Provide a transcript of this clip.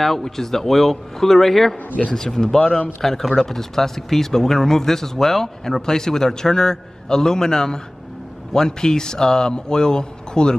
Out, which is the oil cooler right here. You guys can see from the bottom, it's kind of covered up with this plastic piece, but we're going to remove this as well and replace it with our Turner aluminum one-piece oil cooler.